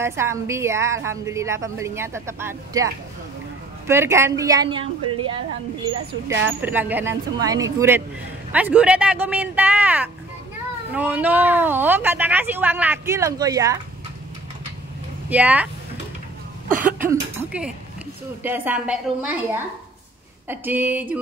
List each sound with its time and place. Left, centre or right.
0.0 s a woman's voice: centre
6.4 s a woman's voice: centre
15.2 s a woman's voice: centre
16.6 s cough: right
17.1 s a woman's voice: centre